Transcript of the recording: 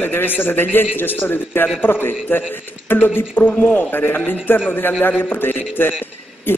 Deve essere degli enti gestori di aree protette quello di promuovere all'interno delle aree protette il